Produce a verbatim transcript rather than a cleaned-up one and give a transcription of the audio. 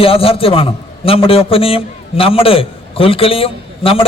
യാഥാർത്ഥ്യമാണ്. നമ്മുടെ ഒപ്പനയും നമ്മുടെ കോൽക്കളിയും നമ്മുടെ.